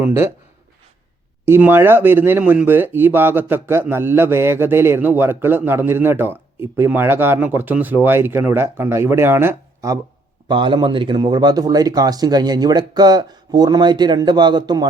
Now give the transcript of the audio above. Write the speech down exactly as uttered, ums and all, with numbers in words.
ഉണ്ട്. ഈ മഴ വരുന്നതിന് മുൻപ് ഈ ഭാഗത്തൊക്കെ നല്ല വേഗതയിലായിരുന്നു വർക്കുകൾ നടന്നിരുന്നത് കേട്ടോ. ഇപ്പോൾ ഈ മഴ കാരണം കുറച്ചൊന്ന് സ്ലോ ആയിരിക്കണം. ഇവിടെ കണ്ടോ, ഇവിടെയാണ് ആ പാലം വന്നിരിക്കുന്നത്. മുകൾ ഭാഗത്ത് ഫുള്ളായിട്ട് കാസ്റ്റിംഗ് കഴിഞ്ഞ് കഴിഞ്ഞ് ഇവിടെയൊക്കെ പൂർണ്ണമായിട്ട് രണ്ട് ഭാഗത്തും.